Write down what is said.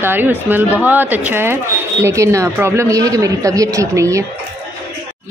बता रही हूँ, स्मेल बहुत अच्छा है, लेकिन प्रॉब्लम ये है कि मेरी तबीयत ठीक नहीं है।